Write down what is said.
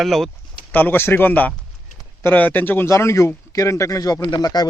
आलेलो आहोत, तालुका श्रीगोंदा. तर त्यांच्याकडून जाणून घेऊ केरन टेक्नॉलॉजी वापरून त्यांना काय.